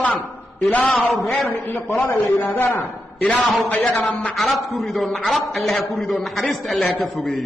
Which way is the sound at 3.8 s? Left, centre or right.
Centre.